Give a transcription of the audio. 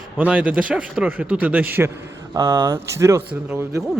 Вона йде дешевше трошки, тут іде ще чотирьохциліндровий двигун.